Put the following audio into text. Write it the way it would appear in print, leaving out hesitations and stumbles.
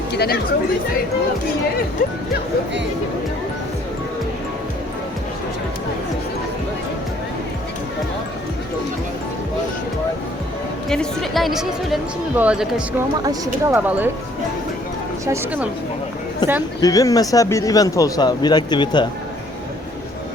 Gidelim. Yani sürekli aynı şeyi söylermişim gibi olacak aşkım ama aşırı kalabalık. Şaşkınım. Sen? Bir gün mesela bir event olsa, bir aktivite.